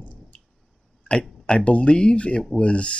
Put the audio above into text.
I believe it was